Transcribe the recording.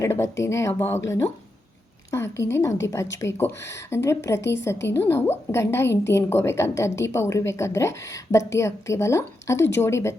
ಎರಡು ಬತ್ತಿನೇ ಯಾವಾಗ್ಲೂ ಹಾಕಿನೇ ನಾವು ದೀಪ ಹಚ್ಚಬೇಕು. ಅಂದರೆ ಪ್ರತಿ ಸತಿಯೂ ನಾವು ಗಂಡ ಹೆಂಡ್ತಿ ಅನ್ಕೋಬೇಕಂತೆ. ಅದು ದೀಪ ಉರಿಬೇಕಾದ್ರೆ ಬತ್ತಿ ಹಾಕ್ತೀವಲ್ಲ, ಅದು ಜೋಡಿ ಬತ್ತಿ.